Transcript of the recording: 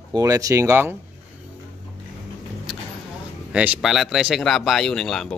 Kulit singkong. Wis pelet racing ra payu ning Lampung.